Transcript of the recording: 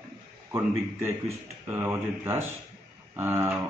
Convict the accused Ajit Das.